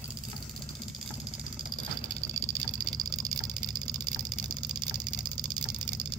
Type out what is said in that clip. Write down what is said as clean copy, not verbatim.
(no speech)